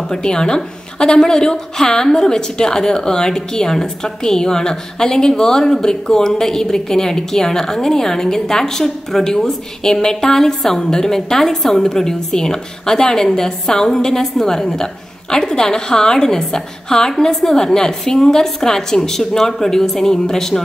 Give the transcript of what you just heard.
പ്രോപ്പർട്ടിയാണ്. അത് നമ്മളൊരു ഹാമർ വെച്ചിട്ട് അത് അടിക്കുകയാണ്, സ്ട്രക്ക് ചെയ്യുവാണ്, അല്ലെങ്കിൽ വേറൊരു ബ്രിക്ക് കൊണ്ട് ഈ ബ്രിക്കിനെ അടിക്കുകയാണ്. അങ്ങനെയാണെങ്കിൽ that should produce a metallic sound, ഒരു metallic sound produce ചെയ്യണം. അതാണ് എന്ത്? സൗണ്ട്നെസ് എന്ന് പറയുന്നത്. അടുത്തതാണ് ഹാർഡ്നെസ്. ഹാർഡ്നെസ് എന്ന് പറഞ്ഞാൽ finger scratching should not produce any impression.